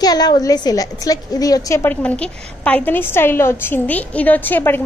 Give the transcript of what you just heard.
అలా వదిలేసేలా. It's like ఇది వచ్చేప్పటికి మనకి పైతని స్టైల్లో వచ్చింది. ఇది వచ్చేప్పటికి.